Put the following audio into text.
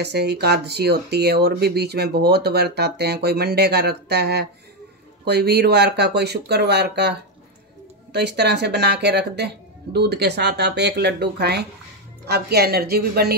जैसे एकादशी होती है और भी बीच में बहुत व्रत आते हैं, कोई मंडे का रखता है, कोई वीरवार का, कोई शुक्रवार का। तो इस तरह से बना के रख दें, दूध के साथ आप एक लड्डू खाएं, आपकी एनर्जी भी बनी।